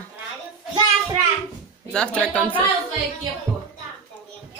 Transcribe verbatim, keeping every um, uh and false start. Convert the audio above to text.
Завтра. Завтра концерт. Поправил свою кепку.